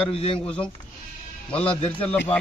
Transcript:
విజయం కోసం మళ్ళా జడ్చర్ల.